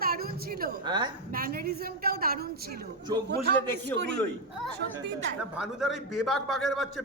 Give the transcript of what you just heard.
দারুণ ছিল। হ্যাঁ? ম্যানারিজমটাও দারুণ ছিল। চোখ বুজলে দেখি ওগুলোই। সত্যি তাই। না, ভানুদার এই বেবাক বাঘের বাচ্চা।